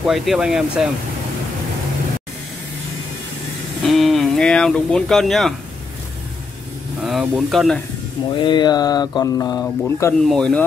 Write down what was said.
Quay tiếp anh em xem. Nghe em đúng 4 cân nhá. 4 cân này, mỗi còn 4 cân mồi nữa.